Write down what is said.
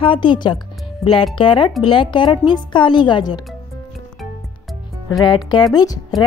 हाथी चक। Black carrot, black carrot means काली गाजर। Red cabbage,